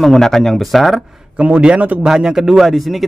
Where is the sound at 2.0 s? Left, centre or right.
Centre.